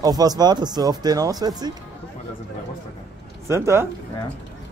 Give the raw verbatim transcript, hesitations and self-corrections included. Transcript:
Auf was wartest du? Auf den Auswärtssieg? Guck mal, da sind drei Rostocker. Sind da? Ja.